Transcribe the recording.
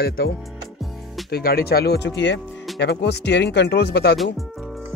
देता हूँ। तो ये गाड़ी चालू हो चुकी है। यहाँ पर आपको स्टीयरिंग कंट्रोल्स बता दूँ।